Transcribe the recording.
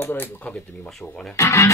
ドライブかけてみましょうかね。